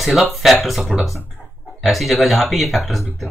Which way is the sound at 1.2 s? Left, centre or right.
Left.